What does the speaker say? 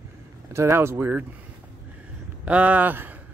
I thought that was weird.